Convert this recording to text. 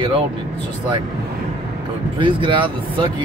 Get old, and it's just like, please get out of the sucky.